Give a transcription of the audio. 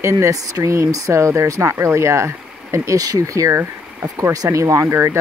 in this stream, so there's not really an issue here, of course, any longer.